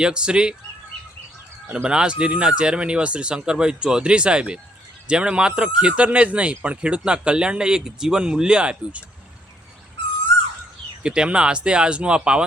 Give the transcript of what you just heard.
અધ્યક્ષ શ્રી અને બનાસ ડેરીના ચેરમેન એવા શ્રી શંકરભાઈ ચૌધરી સાહેબે, જેમણે માત્ર ખેતરને જ નહીં પણ ખેડૂતના કલ્યાણને એક જીવન મૂલ્ય આપ્યું છે, કે તેમના હસ્તે આજનું આ પાવન.